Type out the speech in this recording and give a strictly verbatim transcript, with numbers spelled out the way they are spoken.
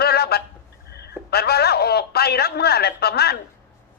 แล้วบัด บัดว่าเราออกไปแล้วเมื่อน่ะประมาณ